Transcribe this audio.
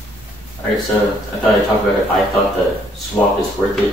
Alright, so I thought I'd talk about if I thought the swap is worth it.